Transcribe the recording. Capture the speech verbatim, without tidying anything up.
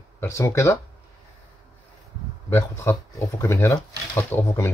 برسمه كده، باخد خط افقي من هنا، خط افقي من.